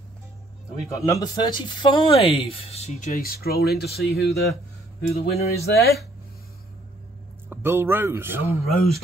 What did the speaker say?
And we've got number 35. CJ scrolling to see who the winner is there. Bill Rose. Bill Rose.